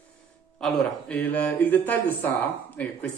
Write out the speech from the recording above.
Allora, il dettaglio sta, e questo